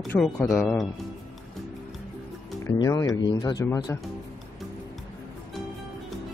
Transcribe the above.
초록초록하다. 안녕, 여기 인사 좀 하자.